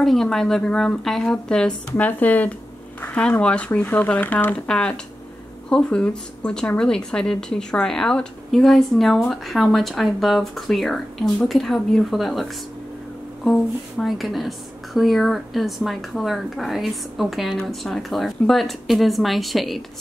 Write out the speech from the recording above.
Starting in my living room, I have this Method Handwash refill that I found at Whole Foods, which I'm really excited to try out. You guys know how much I love clear, and look at how beautiful that looks. Oh my goodness. Clear is my color, guys. Okay, I know it's not a color, but it is my shade.